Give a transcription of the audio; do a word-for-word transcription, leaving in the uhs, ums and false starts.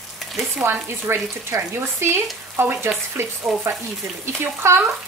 This one is ready to turn. You will see how it just flips over easily. If you come